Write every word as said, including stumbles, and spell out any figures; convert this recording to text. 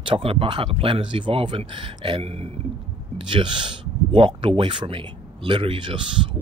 Talking about how the planet is evolving, and just walked away from me. Literally just